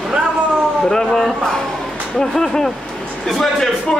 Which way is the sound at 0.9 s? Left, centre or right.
Centre.